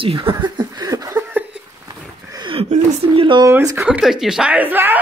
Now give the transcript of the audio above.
Was ist denn hier los? Guckt euch die Scheiße an!